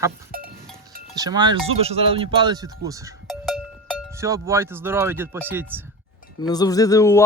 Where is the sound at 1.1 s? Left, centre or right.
Centre.